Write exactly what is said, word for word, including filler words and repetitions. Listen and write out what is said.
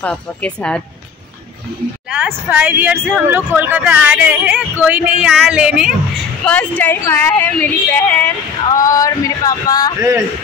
पापा के साथ। Last five year से हम लोग कोलकाता आ रहे हैं, कोई नहीं आया लेने। फर्स्ट टाइम आया है मेरी बहन और मेरे पापा।